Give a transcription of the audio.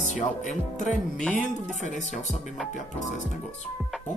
É um tremendo diferencial saber mapear processo de negócio. Bom?